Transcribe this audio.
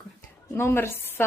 Номер.